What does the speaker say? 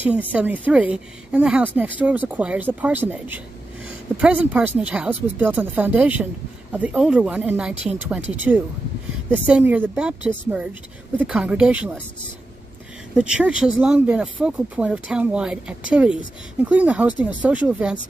1873, and the house next door was acquired as a parsonage. The present parsonage house was built on the foundation of the older one in 1922, the same year the Baptists merged with the Congregationalists. The church has long been a focal point of town-wide activities, including the hosting of social events.